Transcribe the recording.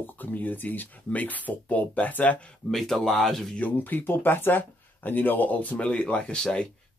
Communities, make football better, make the lives of young people better. And you know what, ultimately, like I say,